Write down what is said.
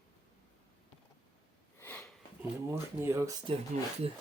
Не можу ніяк стягнути.